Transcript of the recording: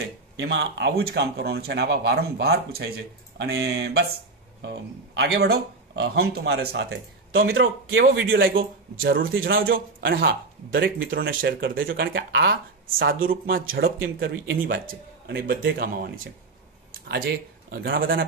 એમાં આવું જ કામ કરવાનું છે અને આવા વારંવાર પૂછાય છે. અને બસ આગે બઢો, હમ તુમ્હારે સાથ હૈ. તો મિત્રો, કેવો વિડીયો લાગ્યો જરૂરથી જણાવજો અને હા, દરેક મિત્રોને શેર કરી દેજો, કારણ કે આ સાદુરૂપમાં ઝડપ કેમ કરવી એની વાત છે અને બધે કામ આવવાની છે. આજે ઘણા બધાના.